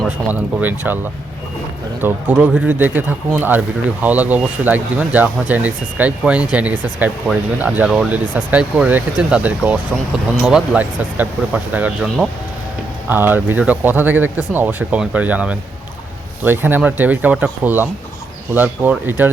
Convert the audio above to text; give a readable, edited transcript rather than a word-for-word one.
আমরা সমাধান করবো ইনশাআল্লাহ। তো পুরো ভিডিওটি দেখতে থাকুন, আর ভিডিওটি ভালো লাগলে অবশ্যই লাইক দিবেন। যারা আমার চ্যানেলটিকে সাবস্ক্রাইব করেনি চ্যানেলটিকে সাবস্ক্রাইব করে দেবেন, আর যারা অলরেডি সাবস্ক্রাইব করে রেখেছেন তাদেরকে অসংখ্য ধন্যবাদ লাইক সাবস্ক্রাইব করে পাশে থাকার জন্য। আর ভিডিওটা কোথা থেকে দেখতেছেন অবশ্যই কমেন্ট করে জানাবেন। তো এখানে আমরা টেবিল কাভারটা খুললাম, খোলার পর এটার